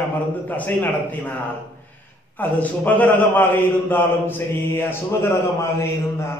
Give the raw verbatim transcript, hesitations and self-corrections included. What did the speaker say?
அமர்ந்து தசை நடத்தினால் அது சுபகிரகமாக இருந்தாலும் சரி அசுபகிரகமாக இருந்தாலும்.